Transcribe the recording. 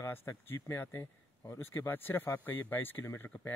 तक जीप में आते हैं और उसके बाद सिर्फ आपका ये 22 किलोमीटर का।